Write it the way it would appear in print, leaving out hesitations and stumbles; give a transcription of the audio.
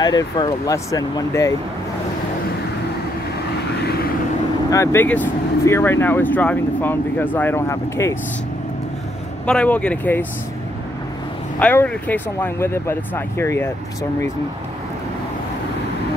Had it for less than one day. My biggest fear right now is driving the phone because I don't have a case. But I will get a case. I ordered a case online with it, but it's not here yet for some reason.